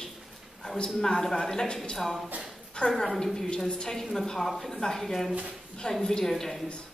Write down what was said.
I was mad about the electric guitar, programming computers, taking them apart, putting them back again, playing video games.